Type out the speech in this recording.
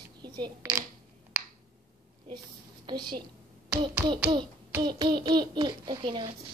Use it and just squish it. Okay, now it's.